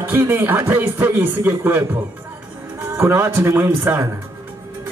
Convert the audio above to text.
Lakini hata hii stage isije kuwepo, kuna watu ni muhimu sana.